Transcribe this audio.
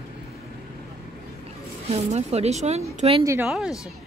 How much for this one? $20.